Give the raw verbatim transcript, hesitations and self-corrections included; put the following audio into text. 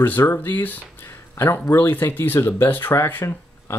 Reserve these. I don't really think these are the best traction.